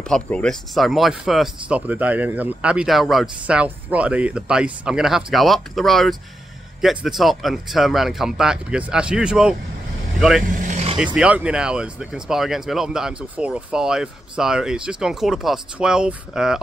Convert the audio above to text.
Pub crawl this. So my first stop of the day then is on Abbeydale Road South, right at the base. I'm going to have to go up the road, get to the top and turn around and come back because, as usual, you got it, it's the opening hours that conspire against me. A lot of them don't open until 4 or 5. So it's just gone 12:15.